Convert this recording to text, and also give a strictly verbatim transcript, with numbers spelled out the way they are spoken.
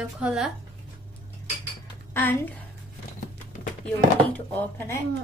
Colour, and you need to open it.